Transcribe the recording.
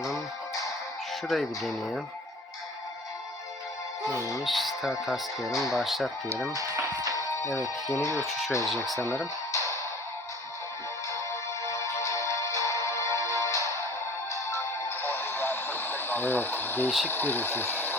Şurayı bir deneyelim. Neymiş? Start task diyelim. Başlat diyelim. Evet, yeni bir uçuş verecek sanırım. Evet, değişik bir uçuş.